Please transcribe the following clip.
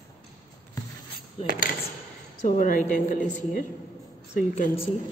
Like this. So our right angle is here. So you can see.